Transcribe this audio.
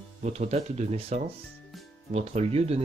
Votre date de naissance, votre lieu de